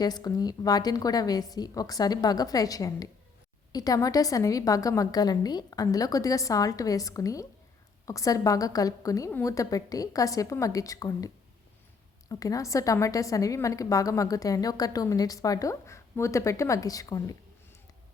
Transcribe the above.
చేసుకుని వాటిని కూడా వేసి ఒకసారి బాగా ఫ్రై చేయండి. ఈ టమాటాస్ అనేవి బాగా మగ్గాలండి. అందులో కొద్దిగా సాల్ట్ వేసుకుని ఒకసారి బాగా కలుపుకుని మూత పెట్టి కాసేపు మగ్గించుకోండి. ఓకేనా? సో టమాటాస్ అనేవి మనకి బాగా మగ్గుతాయండి. ఒక 2 మినిట్స్ పాటు మూత పెట్టి మగ్గించుకోండి.